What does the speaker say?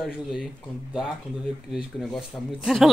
Ajuda aí, quando dá, quando eu vejo que o negócio tá muito.